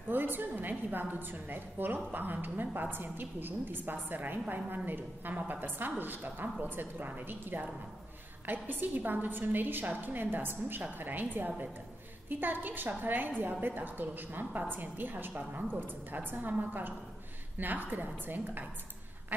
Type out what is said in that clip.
Գոյություն ունեն հիվանդություններ, որոնք պահանջում են պացիենտի բուժում դիսպանսերային պայմաններում, համապատասխան բժշկական պրոցեդուրաների կիրառմամբ։ Այդպիսի հիվանդությունների շարքին են դասվում շաքարային դիաբետը։ Դիտարկենք շաքարային դիաբետ ախտորոշման պացիենտի հաշվառման գործընթացը համակարգում։ Նախ գրանցենք այց։